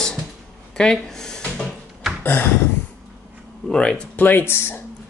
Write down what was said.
Okay. Right, plates.